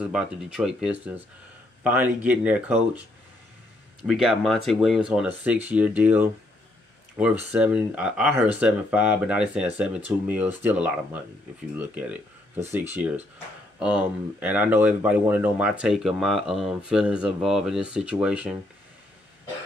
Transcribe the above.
About the Detroit Pistons finally getting their coach. We got Monty Williams on a 6-year deal worth seven. I heard 7.5, but now they're saying 7.2 mil. Still a lot of money if you look at it for 6 years. And I know everybody want to know my take and my feelings involved in this situation.